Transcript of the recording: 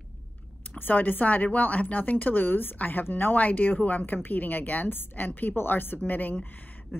So I decided, well, I have nothing to lose. I have no idea who I'm competing against, and people are submitting